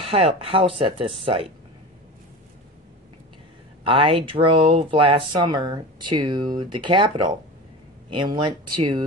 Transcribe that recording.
house at this site. I drove last summer to the Capitol and went to